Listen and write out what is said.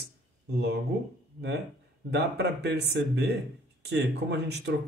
Logo, né, dá para perceber que, como a gente trocou